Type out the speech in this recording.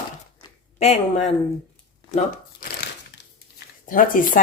แป้งมันเนาะ เฮาสิใส่